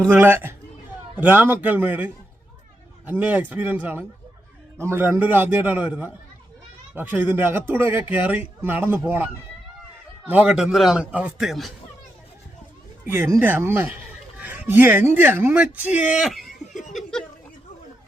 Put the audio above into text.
സുഹൃത്തുക്കളെ, രാമക്കൽമേട് അന്യ എക്സ്പീരിയൻസ് ആണ്. നമ്മൾ രണ്ടുപേരും ആദ്യമായിട്ടാണ് വരുന്നത്. പക്ഷേ ഇതിന്റെ അകത്തൂടെയൊക്കെ കയറി നടന്നു പോകണം. നോക്കട്ടെ എന്തിനാണ് അവസ്ഥയെന്ന്. എന്റെ അമ്മ, എന്റെ അമ്മച്ചിയേ.